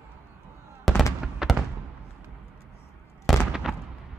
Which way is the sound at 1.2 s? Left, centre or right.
Centre.